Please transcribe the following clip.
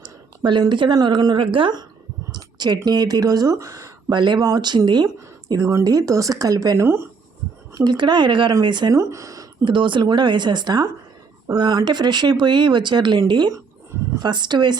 భలే ఉంది కదా నురగ నురగ్గా చట్నీ అయితే ఈరోజు భలే బాగా వచ్చింది. ఇదిగోండి దోశకు కలిపాను. ఇక్కడ ఎర్రగారం వేసాను. ఇంక దోశలు కూడా వేసేస్తా. అంటే ఫ్రెష్ అయిపోయి వచ్చారులేండి. ఫస్ట్ వేసే.